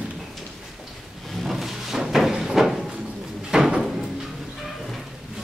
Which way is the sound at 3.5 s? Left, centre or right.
Centre.